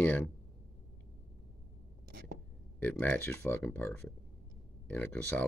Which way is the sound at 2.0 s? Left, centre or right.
Right.